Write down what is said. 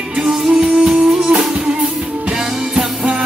Dan tanpa.